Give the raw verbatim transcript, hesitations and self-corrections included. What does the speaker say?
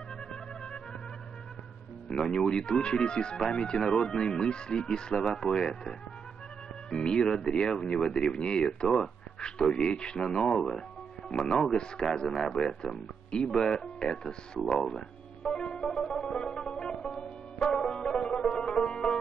Но не улетучились из памяти народной мысли и слова поэта. Мира древнего древнее то, что вечно ново. Много сказано об этом, ибо это слово.